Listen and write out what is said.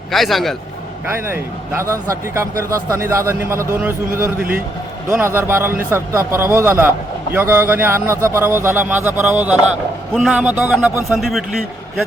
काय सांगाल? काय नाही, दादांसाठी काम करत असताना दादांनी मला दोन वेळेस उमेदवारी दिली. 2012ला निसर्गचा पराभव झाला, योगायोगाने अण्णाचा पराभव झाला, माझा पराभव झाला. पुन्हा आम्हा दोघांना पण संधी भेटली. या.